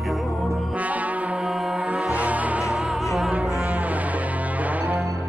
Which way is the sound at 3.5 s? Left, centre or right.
Right.